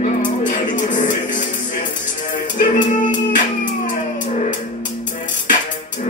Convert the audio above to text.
Hollywood 6.